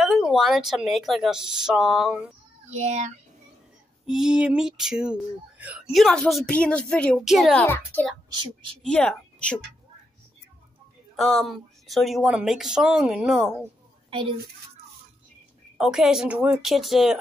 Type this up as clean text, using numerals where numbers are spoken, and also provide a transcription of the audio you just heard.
Ever wanted to make like a song? Yeah. Yeah, me too. You're not supposed to be in this video. Get out. Get out. Get out. Shoot, shoot. Yeah, shoot. So do you want to make a song or no? I do. Okay, since we're kids,